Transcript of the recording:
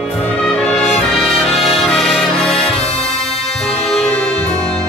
(no speech)